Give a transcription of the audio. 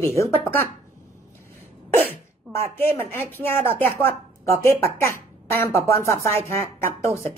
វារឿងពិតប្រាកដ។ បើគេមិនអាចផ្ញើដល់ផ្ទះគាត់ ក៏គេប្រកាសតាមប្រព័ន្ធផ្សព្វផ្សាយថាកាត់ទោស។